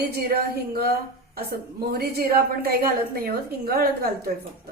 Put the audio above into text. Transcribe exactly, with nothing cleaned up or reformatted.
जिरं, हिंग असं, मोहरी जिरं आपण काही घालत नाही आहोत, हिंग हळद घालतोय फक्त.